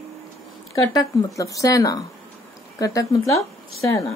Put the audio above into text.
कटक मतलब सेना, कटक मतलब सेना।